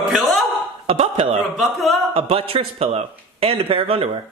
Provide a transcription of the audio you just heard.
A pillow? A butt pillow. A butt pillow? A buttress pillow. And a pair of underwear.